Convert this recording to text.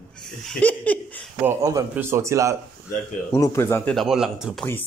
Bon, on va un peu sortir là. D'accord. Vous nous présentez d'abord l'entreprise.